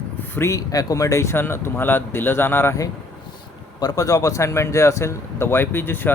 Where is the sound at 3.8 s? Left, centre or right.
Left.